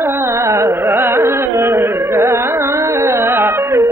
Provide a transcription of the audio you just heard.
(no speech)